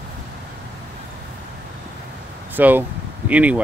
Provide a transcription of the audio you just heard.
So anyway.